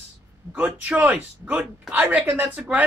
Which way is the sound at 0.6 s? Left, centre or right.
Centre.